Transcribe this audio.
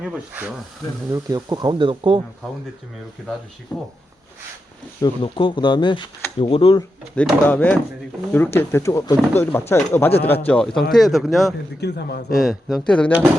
해보시죠. 이렇게 놓고 가운데 놓고 그냥 가운데쯤에 이렇게 놔주시고 이렇게 놓고 그 다음에 요거를 내린 다음에 내리고 이렇게 대충 어느 정도 이렇게 맞아 들어갔죠. 이 상태에서 그냥 느낌 삼아서. 예, 이 상태에서 그냥.